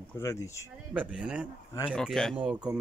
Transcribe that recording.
Cosa dici? Va bene, cerchiamo come.